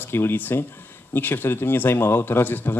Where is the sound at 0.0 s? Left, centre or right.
Left.